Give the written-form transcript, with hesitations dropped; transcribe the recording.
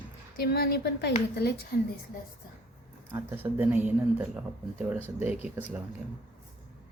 ते मणी पण पाहिजे तर लय छान दिसलं असतं. आता सध्या नाही आहे, नंतर लावू आपण. तेवढं सध्या एक एकच लावून घ्या मग.